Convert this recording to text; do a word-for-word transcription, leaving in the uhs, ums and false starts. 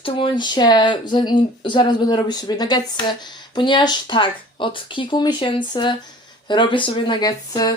W tym momencie zaraz będę robić sobie nuggetsy, ponieważ tak, od kilku miesięcy robię sobie nuggetsy.